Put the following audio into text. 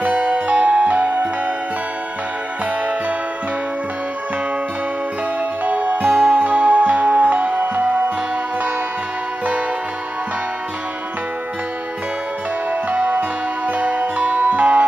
(no speech)